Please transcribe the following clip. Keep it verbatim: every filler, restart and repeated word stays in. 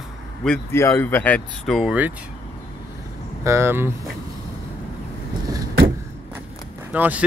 with the overhead storage. Um, nice.